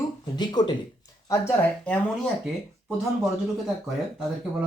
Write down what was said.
ইউরিকোটেলিক। আর যারা অ্যামোনিয়াকে প্রধান বর্জ্যরূপে ত্যাগ করে তাদেরকে বলা